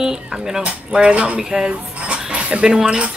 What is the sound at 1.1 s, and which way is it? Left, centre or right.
Speech, right.